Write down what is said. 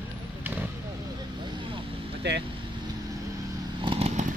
A te.